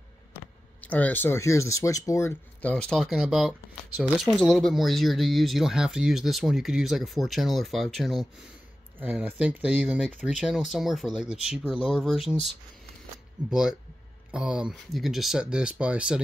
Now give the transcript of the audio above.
All right, so here's the switchboard that I was talking about. So this one's a little bit more easier to use. You don't have to use this one. You could use like a 4-channel or 5-channel. And I think they even make 3-channel somewhere for like the cheaper, lower versions. But you can just set this by setting